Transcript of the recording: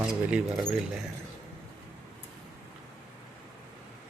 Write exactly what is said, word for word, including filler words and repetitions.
வெளியே வரவே இல்லை.